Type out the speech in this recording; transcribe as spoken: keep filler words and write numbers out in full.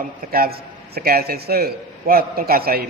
สแกนสแกนเซนเซอร์ว่าต้องการใส่